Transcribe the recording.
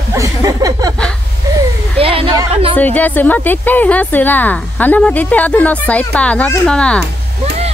Sự chơi sự mà tí tê hả sự nè, hắn nó mà tí tê ở tôi nó sấy bà nó tôi nó nè.